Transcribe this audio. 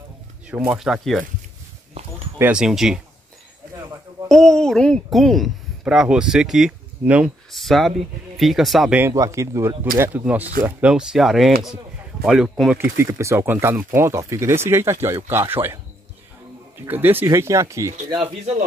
Deixa eu mostrar aqui, ó. Pezinho de urucum. Pra você que não sabe, fica sabendo aqui direto do nosso sertão cearense. Olha como é que fica, pessoal, quando tá no ponto, ó. Fica desse jeito aqui, ó. O cacho, olha. Fica desse jeitinho aqui. Ele avisa logo.